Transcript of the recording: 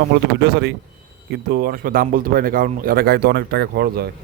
মূলত ভিডিও সারি, কিন্তু অনেক সময় দাম বলতে পারি না, কারণ এরা গাড়িতে অনেক টাকা খরচ হয়।